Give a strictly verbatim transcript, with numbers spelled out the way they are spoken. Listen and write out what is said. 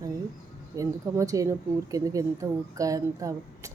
అని. ఎందుకమ్మా చేయి నొప్పి ఊరికే ఎందుకు, ఎంత ఊరికే ఎంత.